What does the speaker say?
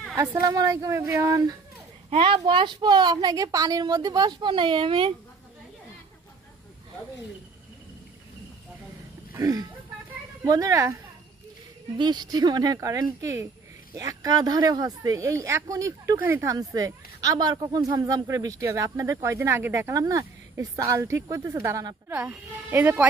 আসসালামু আলাইকুম এভরিওয়ান। হ্যাঁ বসবো, আপনাকে পানির মধ্যে বসবো নাই আমি। বন্ধুরা বৃষ্টি মনে করেন কি একাধারে হচ্ছে, এই এখন একটুখানি থামছে, আবার কখন ঝমঝম করে বৃষ্টি হবে। আপনাদের কয়দিন আগে দেখালাম না এই চাল ঠিক করতেছে, দাঁড়ান আপনারা, এই যে।